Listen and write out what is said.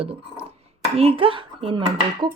ಈಗ ಏನು ಮಾಡಬೇಕು?